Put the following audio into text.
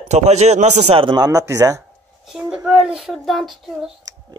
Topacı nasıl sardın, anlat bize. Şimdi böyle şuradan tutuyoruz.